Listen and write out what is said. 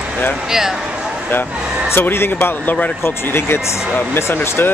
Yeah? Yeah. Yeah. So what do you think about lowrider culture? You think it's misunderstood?